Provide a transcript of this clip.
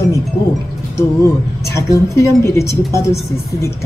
있고 또 작은 훈련비를 지급받을 수 있으니까.